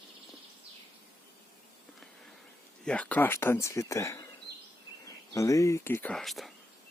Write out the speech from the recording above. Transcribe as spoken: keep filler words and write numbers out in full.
Як каштан цвіте. Великий каштан.